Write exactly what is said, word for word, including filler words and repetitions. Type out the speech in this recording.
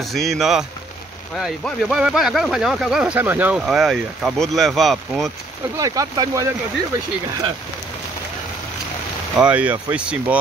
Ó. Olha aí, bora, bora, bora, agora não vai não, que agora não vai sair mais não. Olha aí, acabou de levar a ponte. Lá em casa tá me olhando todinho, bexiga. Aí, ó, foi-se embora.